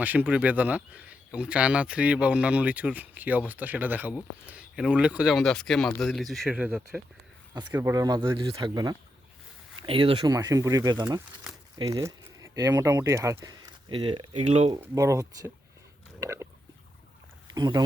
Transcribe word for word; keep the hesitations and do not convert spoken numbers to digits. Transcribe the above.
মাসিমপুরি বেদানা এবং China three বা অন্যান্য লিচুর কী অবস্থা সেটা দেখাবো। এখানে উল্লেখ্য যে আমাদের আজকে মাদ্রাজি লিচু শেষ হয়ে যাচ্ছে, আজকের পরে আর মাদ্রাজি লিচু থাকবে না। এই যে দর্শক মাসিমপুরি বেদানা, এই যে এ মোটামুটি হার, এই যে এগুলো বড় হচ্ছে মোটামুটি।